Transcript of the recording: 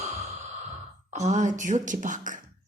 Aa, diyor ki bak.